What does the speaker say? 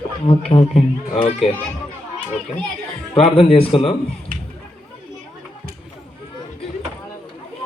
Okay okay. Okay okay, ప్రార్థన చేసుకుందాం.